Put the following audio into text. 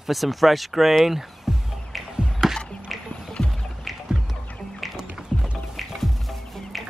For some fresh grain.